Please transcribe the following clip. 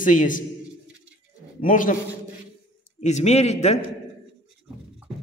Есть. Можно измерить, да?